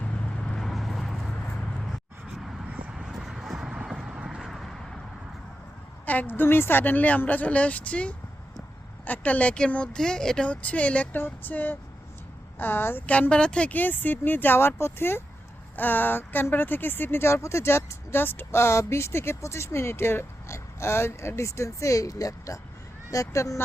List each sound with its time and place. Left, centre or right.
0.0 s vehicle: left
0.7 s vehicle: centre
2.9 s a sound: centre
4.4 s a sound: centre
6.1 s speech: left
13.1 s speech: left
13.7 s speech: left